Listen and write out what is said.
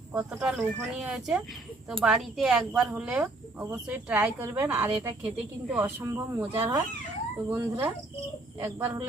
কতটা লোভনীয় হয়েছে। তো বাড়িতে একবার হলেও অবশ্যই ট্রাই করবেন, আর এটা খেতে কিন্তু অসম্ভব মজার হয়। তো বন্ধুরা, একবার হলে।